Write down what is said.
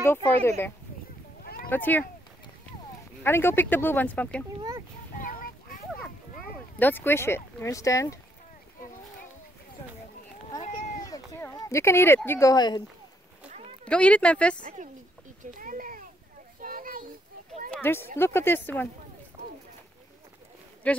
Go further, Bear. What's here? I didn't go pick the blue ones, Pumpkin. Don't squish it. You understand? But I can eat it too. You can eat it. You go ahead. Go eat it, Memphis. I can eat this one. There's, look at this one. There's